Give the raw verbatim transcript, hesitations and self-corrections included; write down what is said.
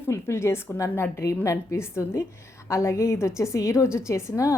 Fulfil చేసుకున్నాను నా డ్రీమ్ని అనిపిస్తుంది. అలాగే ఇది వచ్చేసి ఈరోజు చేసిన.